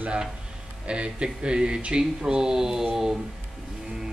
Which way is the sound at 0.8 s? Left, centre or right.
Right.